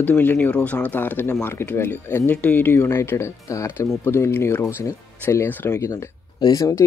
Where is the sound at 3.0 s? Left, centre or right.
Left.